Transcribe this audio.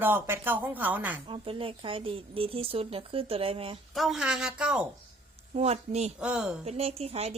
ดอก 89 ของเขาน่ะ อ๋อ เป็นเลขขายดีดีที่สุดเนี่ยคือตัวใดแม่ 9559 งวดนี่ เออ เป็นเลขที่ขายดี